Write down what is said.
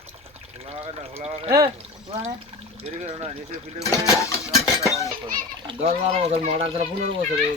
10-12 বছর মডার 15 বছর।